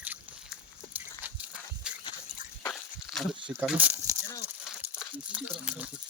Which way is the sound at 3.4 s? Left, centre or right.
Centre.